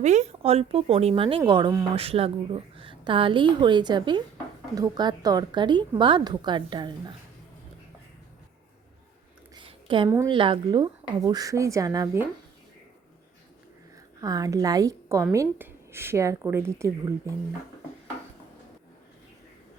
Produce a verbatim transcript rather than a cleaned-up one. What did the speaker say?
অল্প পরিমাণে গরম মশলা গুঁড়ো, তাহলেই হয়ে যাবে ধোকার তরকারি বা ধোকার ডালনা। কেমন লাগলো অবশ্যই জানাবেন, আর like, comment, share করে দিতে ভুলবেন না।